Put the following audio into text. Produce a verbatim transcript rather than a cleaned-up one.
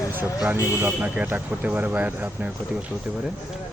সব প্রাণীগুলো আপনাকে অ্যাটাক করতে পারে বা আপনার ক্ষতিগ্রস্ত হতে পারে।